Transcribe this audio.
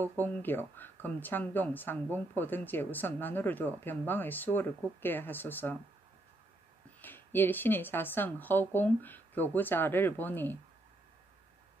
허공교, 금창동, 상봉포 등지에 우선 만호를 두어 변방의 수호를 굳게 하소서. 1. 신의 자성 허공 교구자를 보니.